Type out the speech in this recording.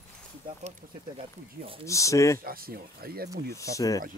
Que dá pra você pegar tudinho, ó. Sim. Assim, ó. Aí é bonito pra filmagem.